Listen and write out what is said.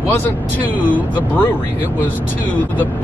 Wasn't to the brewery, it was to the